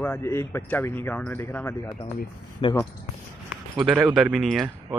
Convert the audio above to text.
आज एक बच्चा भी नहीं ग्राउंड में दिख रहा, मैं दिखाता हूँ अभी। देखो उधर है, उधर भी नहीं है। और।